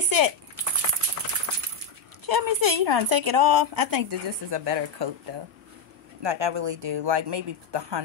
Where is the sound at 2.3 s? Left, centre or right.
Right.